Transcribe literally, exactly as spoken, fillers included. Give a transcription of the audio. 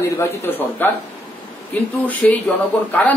নির্বাচিত সরকার, কিন্তু সেই জনগণ কারা?